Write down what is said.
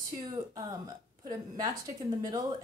To put a matchstick in the middle.